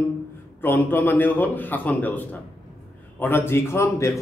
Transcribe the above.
তন্ত্ৰ মানে হ'ল শাসন ব্যৱস্থা। অৰ্থাৎ যিখন দেশত।